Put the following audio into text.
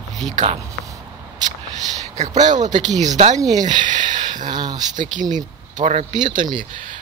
Века. Как правило, такие здания с такими парапетами.